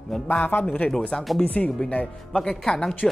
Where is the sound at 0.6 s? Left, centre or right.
Left.